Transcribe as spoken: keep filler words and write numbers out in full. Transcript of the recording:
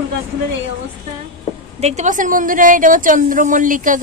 গাছগুলোর এই অবস্থা দেখতে পাচ্ছেন বন্ধুরা, এটা চন্দ্রমল্লিকা।